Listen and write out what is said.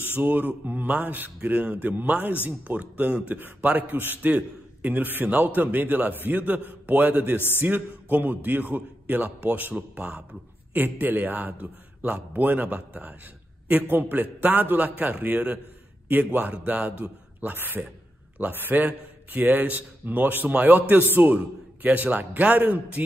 Tesouro mais grande, mais importante, para que você, no final também da vida, pueda dizer, como dijo o apóstolo Pablo: "He peleado la buena batalla, he completado la carrera e he guardado la fe". La fe que é nosso maior tesouro, que é a garantia.